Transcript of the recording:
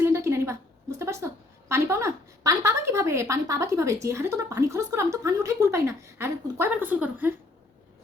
Cylinder কিনে নিবা, বুঝতে পারছো? পানি পাও না, পানি পাবা কিভাবে? পানি পাবা কিভাবে? যে হারে তোমরা পানি খরচ করো, আমি তো পানি উঠে কুল পাই না। আর কয়বার গোসল করো? হ্যাঁ।